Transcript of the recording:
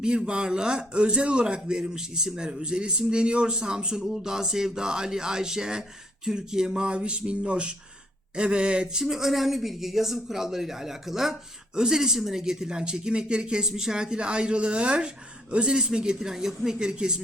Bir varlığa özel olarak verilmiş isimlere özel isim deniyor. Samsun, Uludağ, Sevda, Ali, Ayşe, Türkiye, Maviş, Minnoş. Evet, şimdi önemli bilgi yazım kurallarıyla alakalı. Özel isimlere getirilen çekim ekleri kesme işaretiyle ayrılır. Özel isme getirilen yapım ekleri kesme